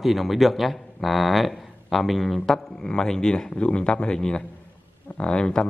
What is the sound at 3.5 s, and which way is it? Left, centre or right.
Speech, left.